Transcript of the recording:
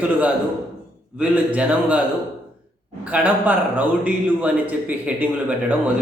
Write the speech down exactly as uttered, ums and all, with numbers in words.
కాదు, వీళ్ళు జనం కాదు, కడప రౌడీలు అని చెప్పి హెడ్డింగ్లు పెట్టడం మొదలు.